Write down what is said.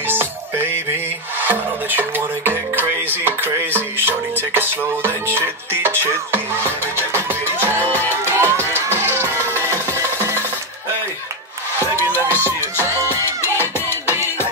Baby, I know that you wanna get crazy, crazy. Shorty, take it slow, then chitty, chitty. Hey, baby, let me see it.